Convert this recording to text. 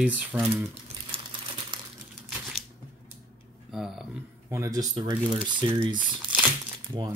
These from one of just the regular series 1.